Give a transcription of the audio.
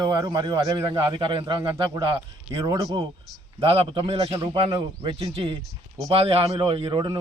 గారు మరియు అదేవిధంగా అధికార యంత్రాంగం అంతా కూడా ఈ రోడ్డుకు దాదాపు 9 లక్షల రూపాయలు వెచ్చించి ఉపాధి హామీలో ఈ రోడ్డును.